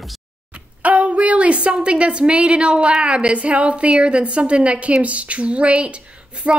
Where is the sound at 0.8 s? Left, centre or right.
Right.